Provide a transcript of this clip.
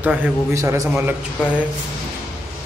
है वो भी सारा सामान लग चुका है।